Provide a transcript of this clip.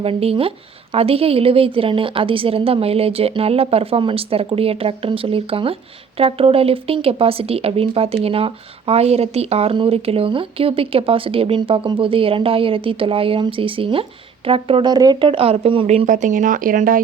வண்டிங்க. அதிக இழுவை திறன், அதிசிறந்த மைலேஜ், நல்ல பர்ஃபார்மன்ஸ் தரக்கூடிய டிராக்டர்னு சொல்லியிருக்காங்க. டிராக்டரோட லிஃப்டிங் கெப்பாசிட்டி அப்படின்னு பார்த்தீங்கன்னா 1600 கிலோங்க. கியூபிக் கெப்பாசிட்டி அப்படின்னு பார்க்கும்போது 2900 சிசிங்க. டிராக்டரோட ரேட்டட் ஆர்பிஎம் அப்படின்னு பார்த்தீங்கன்னா 2000.